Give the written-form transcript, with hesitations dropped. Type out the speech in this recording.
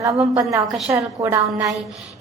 లాభం పొందే అవకాశాలు కూడా ఉన్నాయి.